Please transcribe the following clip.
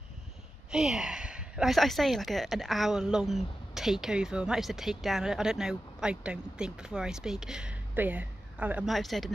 But yeah, I say like an hour long takeover. I might have said takedown. I don't know. I don't think before I speak. But yeah, I might have said an